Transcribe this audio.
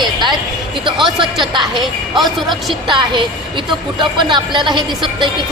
येत आहेत. तिथं अस्वच्छता आहे, असुरक्षितता आहे. इथं कुठं पण आपल्याला हे दिसत नाही की.